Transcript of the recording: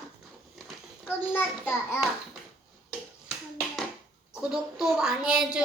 끝났어요. 구독도 많이 해주세요.